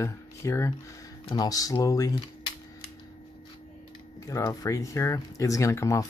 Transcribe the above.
Here, and I'll slowly get off right here. It's gonna come off.